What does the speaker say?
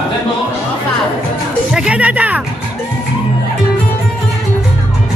שקט אתה!